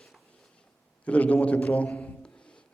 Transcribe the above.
І лише думати про.